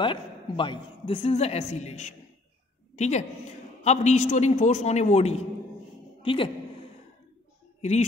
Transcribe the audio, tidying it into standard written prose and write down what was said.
By this is the acceleration, ठीक है। अब restoring force on a body, ठीक है।